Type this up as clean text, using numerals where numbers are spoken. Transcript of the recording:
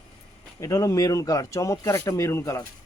এটা হলো maroon colour, চমৎকার একটা মেরুন কালার।